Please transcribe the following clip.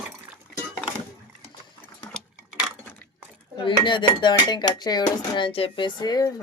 Video తెద్దామంటే ఇంకా అక్షయ్ ఏడుస్తున్నాడు అని చెప్పేసి.